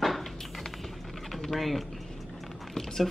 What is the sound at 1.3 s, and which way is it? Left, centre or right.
Typing, centre.